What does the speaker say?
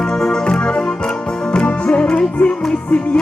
У джерельці ми сім'я.